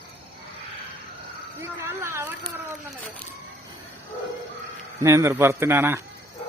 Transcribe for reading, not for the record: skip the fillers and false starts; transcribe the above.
ನಿಂದ್ರ, ಬರ್ತೀನಿ ಅಣ್ಣ.